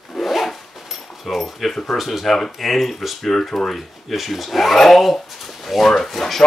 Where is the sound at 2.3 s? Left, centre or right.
Centre.